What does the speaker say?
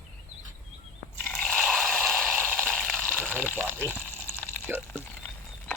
আরে বাপরে।